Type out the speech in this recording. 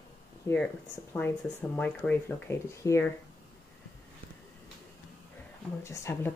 Here with appliances, a microwave located here. And we'll just have a look.